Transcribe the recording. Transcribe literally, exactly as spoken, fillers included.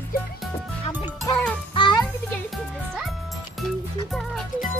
I'm gonna get into this one.